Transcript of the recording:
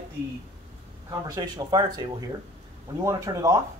The conversational Firetable here. When you want to turn it off,